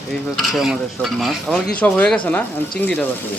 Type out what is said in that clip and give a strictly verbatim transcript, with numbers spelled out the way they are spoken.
এই হচ্ছে আমাদের সব মাছ। আমার কি সব হয়ে গেছে না? এখন চিংড়িটা বাকি।